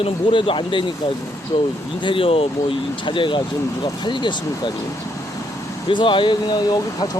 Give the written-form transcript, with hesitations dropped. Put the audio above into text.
모래도 안 되니까 저 인테리어 뭐 이 자재가 좀 누가 팔리겠습니까 지금. 그래서 아예 그냥 여기 다.